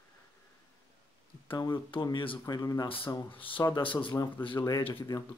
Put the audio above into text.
Então eu estou mesmo com a iluminação só dessas lâmpadas de LED aqui dentro do